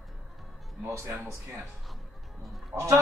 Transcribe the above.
Most animals can't.